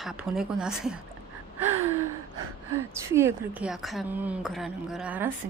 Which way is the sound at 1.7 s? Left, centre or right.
Right.